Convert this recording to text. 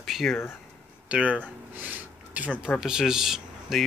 Here, there are different purposes they